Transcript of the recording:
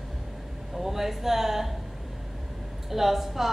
Almost there. Last 5.